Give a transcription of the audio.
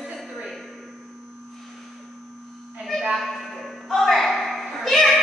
To 3. And back to 2. Over. Here.